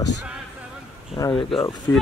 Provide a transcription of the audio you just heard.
There you go. Feed.